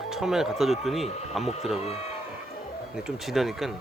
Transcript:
처음에는 갖다 줬더니 안 먹더라고요. 근데 좀 지나니까.